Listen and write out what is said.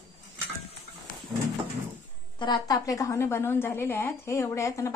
तर आता आपले घावणे बनवून झालेले आहेत. हे एवढे आहेत. आणि.